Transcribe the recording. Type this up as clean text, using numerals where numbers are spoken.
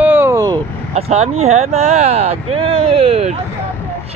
आसानी है ना, गुड।